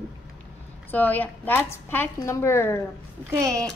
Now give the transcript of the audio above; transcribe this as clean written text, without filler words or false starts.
So yeah, that's pack number. Okay.